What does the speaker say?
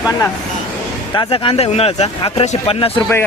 50. ताजा कांदा आहे उन्हाळ्याचा, 1150 रुपये.